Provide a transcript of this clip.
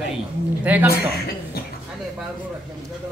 Tekap to.